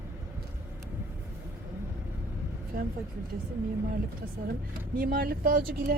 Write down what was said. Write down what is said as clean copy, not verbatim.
Fen Fakültesi Mimarlık Tasarım. Mimarlık da azıcık ileride.